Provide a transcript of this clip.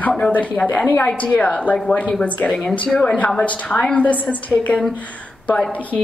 I don't know that he had any idea like what he was getting into and how much time this has taken, but he